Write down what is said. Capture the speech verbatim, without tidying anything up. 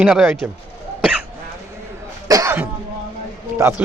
ইনারের item. আজকে।